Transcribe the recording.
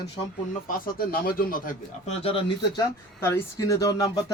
সম্পূর্ণ 5 হাতের নামার জন্য থাকবে। আপনারা যারা নিতে চান তার স্ক্রিনে দেওয়ার নাম্বার।